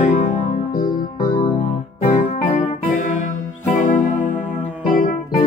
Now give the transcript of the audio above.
We all have sorrow.